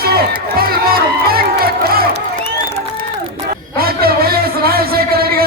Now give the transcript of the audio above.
Balmoor Venkatrao, doctor YS Rajasekhara Reddy.